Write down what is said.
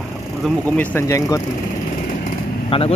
Bertumbuh kumis dan jenggot. Karena gue